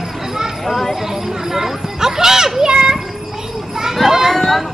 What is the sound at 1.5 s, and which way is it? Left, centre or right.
Speech, centre.